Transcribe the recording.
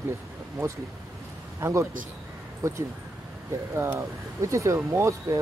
Place mostly hangout place Cochin. Which is most.